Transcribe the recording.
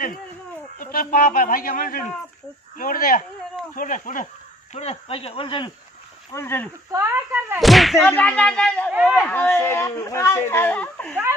तो पाप है भैया, मन से छोड़ दे, छोड़ दे, छोड़ दे, छोड़ दे भैया, मन से, मन से। क्या कर रहे हैं? मन से।